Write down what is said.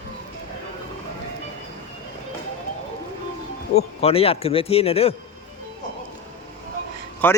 โอ้ ขออนุญาตขึ้นเวทีหน่อยเด้อ ขออนุ